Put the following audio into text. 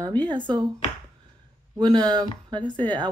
Yeah, so when, like I said, I